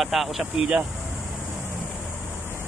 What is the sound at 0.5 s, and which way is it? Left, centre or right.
Speech, centre.